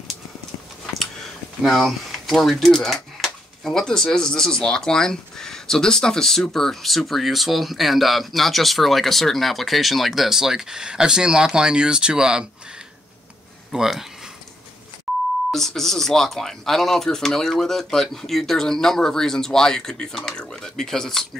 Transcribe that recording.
Now, before we do that, and what this is, is this is Lockline. So this stuff is super, super useful, and not just for like a certain application like this. Like, I've seen Lockline used to, what? This is Lockline. I don't know if you're familiar with it, but there's a number of reasons why you could be familiar with it, because it's